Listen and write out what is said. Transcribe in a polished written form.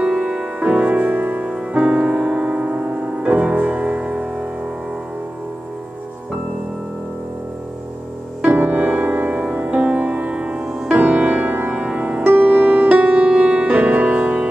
(no speech)